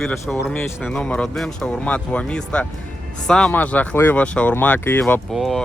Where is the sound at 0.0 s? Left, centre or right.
Centre.